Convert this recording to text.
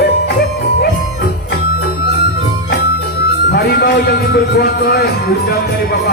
Harimau yang diperkuat oleh undang dari Bapak.